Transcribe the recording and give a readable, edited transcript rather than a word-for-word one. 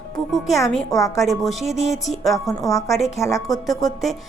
পুকুকে আমি ওয়াকারে বসিয়ে দিয়েছি, এখন ওয়াকারে খেলা করতে করতে।